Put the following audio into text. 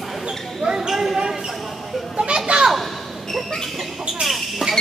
Tomato.